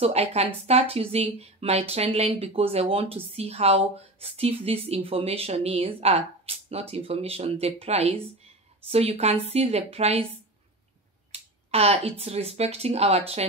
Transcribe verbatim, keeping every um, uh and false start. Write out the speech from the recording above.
So I can start using my trend line because I want to see how stiff this information is. Ah, not information, the price. So you can see the price, uh, it's respecting our trend.